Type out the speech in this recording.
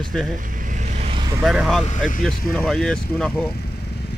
हैं। तो बहरहाल IPS क्यों ना हो, IAS क्यों ना हो।